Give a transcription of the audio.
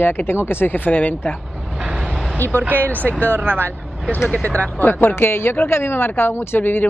Que tengo, que soy jefe de venta. ¿Y por qué el sector naval? ¿Qué es lo que te trajo? Pues porque yo creo que a mí me ha marcado mucho el vivir en